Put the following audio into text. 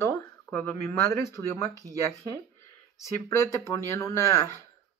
Cuando mi madre estudió maquillaje, siempre te ponían una.